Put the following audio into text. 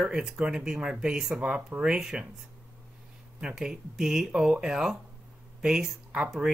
It's going to be my base of operations. Okay, BOL, base operations.